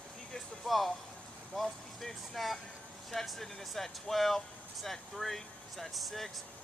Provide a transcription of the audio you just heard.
If he gets the ball, the ball keeps being snapped, he checks it and it's at 12, it's at 3, it's at 6.